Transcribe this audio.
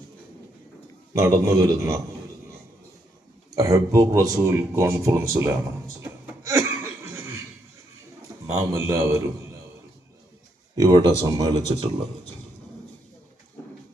നടന്നു വരുന്ന ഹുബ്ബുർ റസൂൽ കോൺഫറൻസിലാണ് നാം എല്ലാവരും ഇവിടെ സമ്മേളിച്ചിട്ടുള്ളത്.